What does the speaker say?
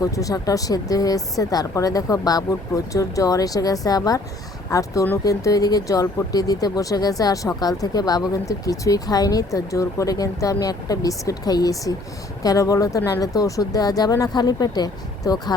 কচু শাকটাও সেদ্ধ হয়ে এসছে। তারপরে দেখো বাবুর প্রচুর জ্বর এসে গেছে আবার। আর তনু কিন্তু এদিকে জলপট্টি দিতে বসে গেছে। আর সকাল থেকে বাবু কিন্তু কিছুই খায়নি, তো জোর করে কিন্তু আমি একটা বিস্কুট খাইয়েছি। কেন বলো তো, নাহলে তো ওষুধ দেওয়া যাবে না খালি পেটে, তো।